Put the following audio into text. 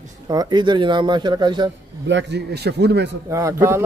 हाँ, इधर जनाब माशाल्लाह काजी साहब। ब्लैक जी, ये शिफून में सर। हाँ, काला।